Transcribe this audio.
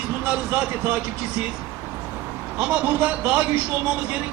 Bunların zaten takipçisiyiz. Ama burada daha güçlü olmamız gerek.